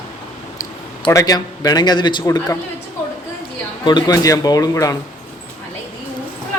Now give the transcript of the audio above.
ഉടയ്ക്കാം, വേണമെങ്കിൽ അത് വെച്ച് കൊടുക്കാം. അതിൽ വെച്ച് കൊടുക്കുകയും ചെയ്യാം. കൊടുക്കുകയും ചെയ്യാം. ബൗളും കൂടാണ്. അല്ല, ഇത് യൂസ്ഫുൾ.